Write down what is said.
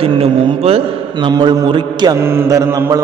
മുമ്പ് നമ്മൾ മുറിക്ക് അന്തർ നമ്മൾ.